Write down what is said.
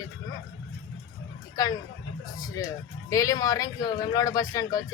ఇక్కడ daily morning Vemulawada bus స్టాండ్కి వచ్చి.